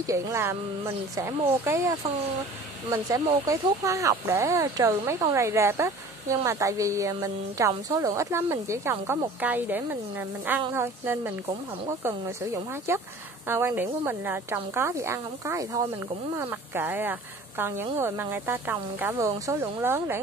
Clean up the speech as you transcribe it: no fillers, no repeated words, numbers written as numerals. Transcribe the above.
Chuyện là mình sẽ mua cái phân, mình sẽ mua cái thuốc hóa học để trừ mấy con rầy rệp á. Nhưng mà tại vì mình trồng số lượng ít lắm, mình chỉ trồng có một cây để mình ăn thôi, nên mình cũng không có cần sử dụng hóa chất. Quan điểm của mình là trồng có thì ăn, không có thì thôi, mình cũng mặc kệ à. Còn những người mà người ta trồng cả vườn số lượng lớn để